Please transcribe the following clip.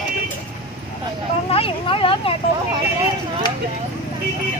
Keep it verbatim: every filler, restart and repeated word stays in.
Con nói gì cũng nói lớn nha, cô không phải.